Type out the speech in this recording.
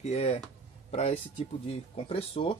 Que é para esse tipo de compressor.